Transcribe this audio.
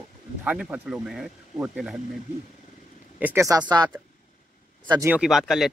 धान्य फसलों में है वो तिलहन में भी है। इसके साथ साथ सब्जियों की बात कर लेते।